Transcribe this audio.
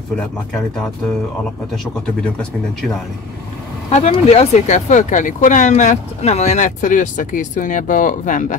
Föl lehet már kelni, tehát alapvetően sokkal több időnk lesz mindent csinálni. Hát mert mindig azért kell fölkelni korán, mert nem olyan egyszerű összekészülni ebbe a vanbe.